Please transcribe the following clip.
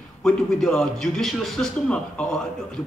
With the judicial system, the